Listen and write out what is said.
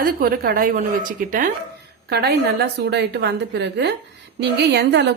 அதுக்கு ஒரு கடாய் ஒன்று வச்சுக்கிட்டேன். கடாய் நல்லா சூடாயிட்டு வந்த பிறகு நீங்க எந்த அளவுக்கு